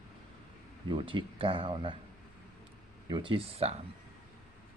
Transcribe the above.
อยู่ที่9นะ อยู่ที่3